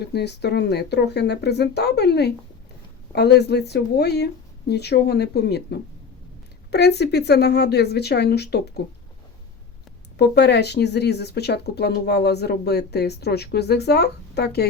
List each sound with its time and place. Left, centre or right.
0.0 s speech: left
10.2 s speech: left